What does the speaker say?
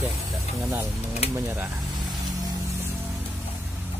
Tak mengenal menyerah.